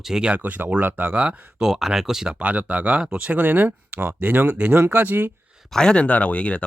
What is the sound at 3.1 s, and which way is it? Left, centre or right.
Speech, right.